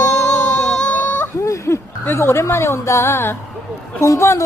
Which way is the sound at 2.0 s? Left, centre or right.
Left.